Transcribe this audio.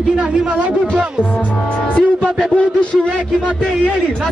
Que na rima logo vamos. Se o papo é burro do Shrek, matei ele na